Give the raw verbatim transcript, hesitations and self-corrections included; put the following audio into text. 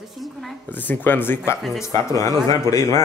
Cinco, né? Fazer cinco anos, hein? Quatro, uns quatro anos, né? Por aí, não é?